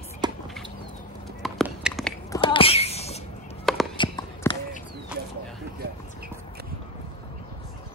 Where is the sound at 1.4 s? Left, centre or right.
Centre.